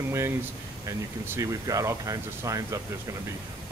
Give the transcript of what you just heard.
Wings, and you can see we've got all kinds of signs up. There's going to be